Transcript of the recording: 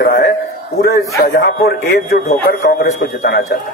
रहा है। पूरे शाहजहांपुर एकजुट होकर कांग्रेस को जिताना चाहता है।